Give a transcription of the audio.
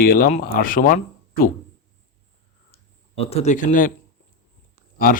গেলাম আর সমান 2। অর্থাৎ এখানে আর।